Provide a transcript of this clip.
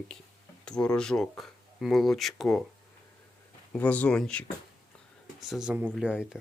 Творожок, молочко, вазончик. Все замовляйте.